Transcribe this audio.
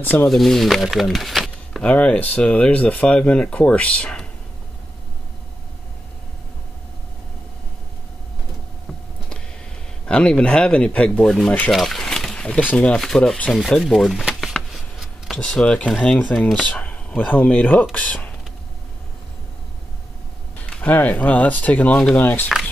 Some other meaning back then. Alright, so there's the 5-minute course. I don't even have any pegboard in my shop. I guess I'm gonna have to put up some pegboard just so I can hang things with homemade hooks. Alright, well, that's taken longer than I